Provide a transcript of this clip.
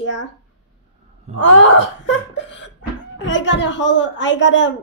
Yeah. Oh! I got a holo. I got a.